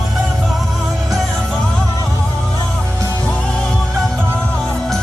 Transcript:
Never, never, oh, never.